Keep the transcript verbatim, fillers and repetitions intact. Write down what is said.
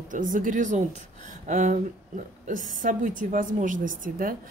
За горизонт э, событий, возможностей, да.